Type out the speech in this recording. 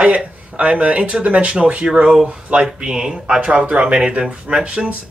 I'm an interdimensional hero-like being. I travel throughout many dimensions.